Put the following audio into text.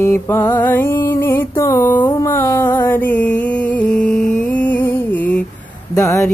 পাইনি তোমারে। দাঁড়িয়ে।